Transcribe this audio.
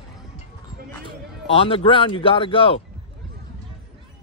On the ground, you got to go.